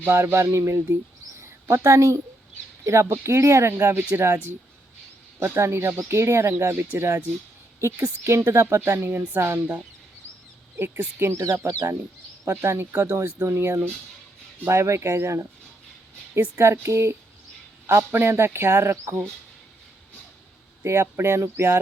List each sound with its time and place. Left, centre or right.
0.0 s speech: right
1.4 s a sound: right
2.8 s speech: right
11.3 s speech: right
12.5 s speech: right
13.0 s speech: right
16.7 s speech: right
20.8 s speech: right